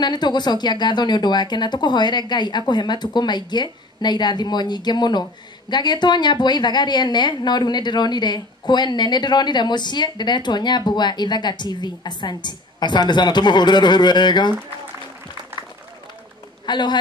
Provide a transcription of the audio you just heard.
Na nĩ tũgũcokia ngatho nĩ ũndũ wake na tũkũhoere Ngai akũhe matukũ maingĩ na irathimo nyingĩ mũno. Ngagĩtwo Nyambu wa Ithaga rĩene, no rĩu nĩ ndĩronire kwene, nĩ ndĩronire mũciĩ, ndĩretwo Nyambu wa Ithaga TV. Asante. Asante sana, tumuhurire ruhi rwega. Halo.